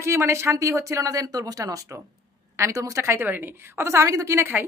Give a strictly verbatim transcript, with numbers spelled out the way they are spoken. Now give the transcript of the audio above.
কি মানে শান্তি হচ্ছিল না যে তরমুজটা নষ্ট, আমি তরমুজটা খাইতে পারিনি, অথচ আমি কিন্তু কিনে খাই।